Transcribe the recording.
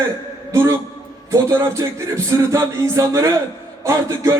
Durup fotoğraf çektirip sırıtan insanları artık.